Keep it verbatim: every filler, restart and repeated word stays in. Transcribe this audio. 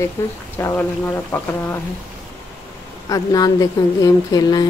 देखें चावल हमारा पक रहा है। अदनान देखें गेम खेल रहे हैं।